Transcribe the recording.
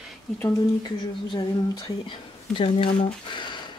Étant donné que je vous avais montré dernièrement.